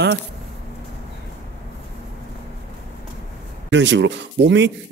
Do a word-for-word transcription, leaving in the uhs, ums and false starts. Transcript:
이런 식으로 몸이.